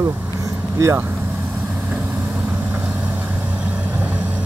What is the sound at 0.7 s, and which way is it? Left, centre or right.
Speech, right.